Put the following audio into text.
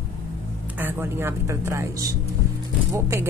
A argolinha abre pra trás. Vou pegar.